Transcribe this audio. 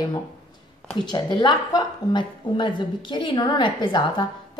Qui c'è dell'acqua, un mezzo bicchierino, non è pesata.